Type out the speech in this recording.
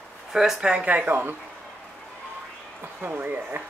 First pancake on. Oh yeah.